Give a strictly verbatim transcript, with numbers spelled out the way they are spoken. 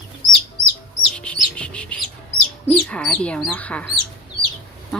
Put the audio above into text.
มีขาเดียวนะคะ